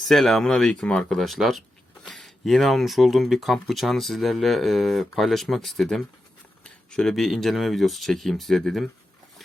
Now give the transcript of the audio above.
Selamun aleyküm arkadaşlar. Yeni almış olduğum bir kamp bıçağını sizlerle paylaşmak istedim. Şöyle bir inceleme videosu çekeyim size dedim.